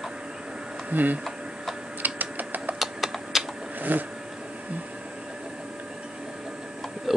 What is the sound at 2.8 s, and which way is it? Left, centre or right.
Typing, centre.